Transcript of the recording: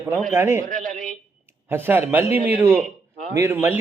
కానీ సార్ మళ్ళీ మీరు మళ్ళీ.